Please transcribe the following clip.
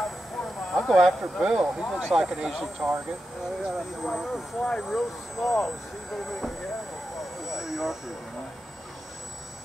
I'll go after Bill. He looks like an easy target. I'm gonna fly real slow. See if anybody can get him. New Yorkers, you know.